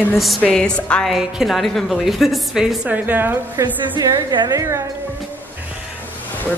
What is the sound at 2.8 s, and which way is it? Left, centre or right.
Speech, right.